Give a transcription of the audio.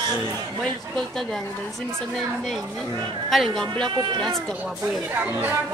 Boil gange gazimbisa 99, kale nga mbulako pulasita wabweru.